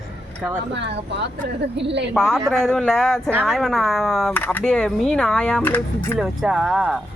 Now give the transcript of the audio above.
Cover. நாங்க பாத்திரம் எதுவும் இல்லை. பாத்திரம் எதுவும் இல்லை. சரி, நான் அப்படியே மீன் ஆயாமலே ஃப்ரிட்ஜில் வச்சா.